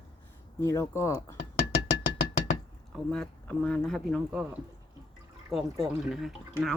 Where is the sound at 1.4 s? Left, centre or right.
Left.